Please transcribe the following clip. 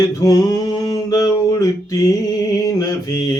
धुंध उडती नभी.